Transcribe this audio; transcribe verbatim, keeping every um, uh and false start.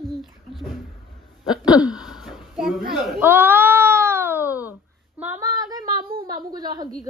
ओ मामा आ गए, मामू मामू को जाओ हगी।